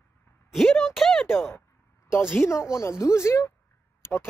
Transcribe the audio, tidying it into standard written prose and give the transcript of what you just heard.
He don't care though. Does he not want to lose you? Okay.